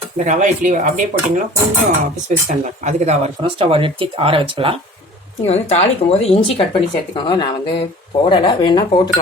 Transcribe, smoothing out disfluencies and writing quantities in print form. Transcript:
இந்த ரவா இட்லி அப்படியே போட்டிங்கன்னா கொஞ்சம் பிசு பிசு தன்மை இருக்கும். அதுக்கு தான் வறுக்கணும். ஸ்டவ் நிறுத்தி ஆற வச்சுக்கலாம். நீங்கள் வந்து தாளிக்கும் போது இஞ்சி கட் பண்ணி சேர்த்துக்கோங்க. நான் வந்து போடலை, வேணால் போட்டுக்கலாம்.